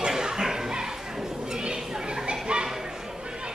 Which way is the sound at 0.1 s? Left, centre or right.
Centre.